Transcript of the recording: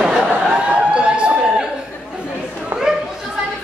Como ahí súper arriba. Muchos años.